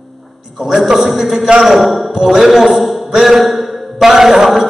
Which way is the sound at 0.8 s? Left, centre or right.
Centre.